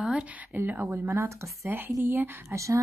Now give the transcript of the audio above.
أو المناطق الساحلية عشان.